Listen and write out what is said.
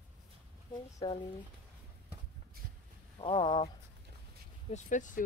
Hey Sally. Oh, dus fuortstjoerd.